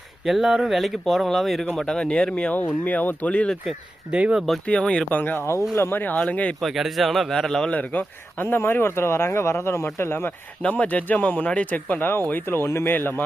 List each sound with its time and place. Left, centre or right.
0.3 s speech: centre
2.8 s speech: left
4.1 s speech: right
4.6 s speech: centre
5.1 s speech: left
5.7 s speech: left
6.0 s speech: left
6.6 s speech: centre
7.7 s speech: left
8.4 s speech: left
9.8 s speech: left
10.6 s speech: left
12.3 s speech: left
12.9 s speech: left